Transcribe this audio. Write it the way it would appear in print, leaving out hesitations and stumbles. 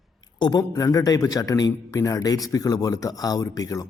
ഒപ്പം രണ്ട് ടൈപ്പ് ചട്ടണിയും പിന്നെ ഡേറ്റ്സ് പിക്കിൾ പോലത്തെ ആ ഒരു പിക്കിളും.